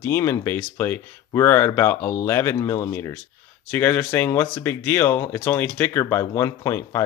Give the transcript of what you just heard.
Demon baseplate, we're at about 11 millimeters. So you guys are saying, what's the big deal? It's only thicker by 1.5